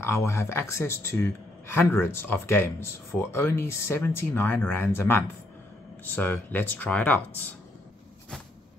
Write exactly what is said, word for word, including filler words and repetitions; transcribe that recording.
I will have access to hundreds of games for only seventy-nine rand a month. So let's try it out.